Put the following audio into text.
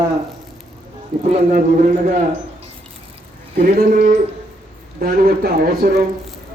విపులంగా వివరణగా క్రీడలు దాని యొక్క అవసరం.